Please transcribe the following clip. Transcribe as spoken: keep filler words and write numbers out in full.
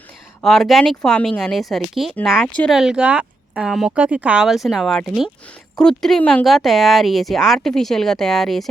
Organic farming అనేసరికి న్యాచురల్గా మొక్కకి కావాల్సిన వాటిని కృత్రిమంగా తయారు చేసి, ఆర్టిఫిషియల్గా తయారు చేసి.